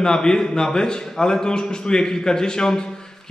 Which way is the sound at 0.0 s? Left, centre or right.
Left.